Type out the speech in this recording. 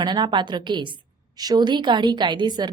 ગણનાપાત્ર case શોધી કાઢી કાયદેસર.